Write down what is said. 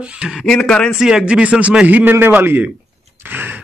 इन currency exhibitions में ही मिलने वाली है।